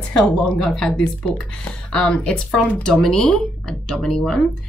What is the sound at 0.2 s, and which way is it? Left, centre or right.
Speech, centre.